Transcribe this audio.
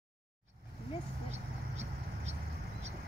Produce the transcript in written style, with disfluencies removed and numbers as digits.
མེད།